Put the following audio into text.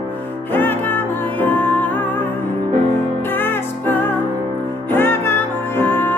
Her kommer jeg. Pas på, her kommer jeg.